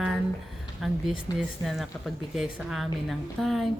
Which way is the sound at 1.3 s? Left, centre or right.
Centre.